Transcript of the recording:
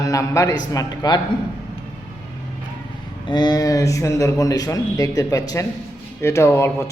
Number, smart card, সুন্দর condition দেখতে পাচ্ছেন। এটাও অল্প।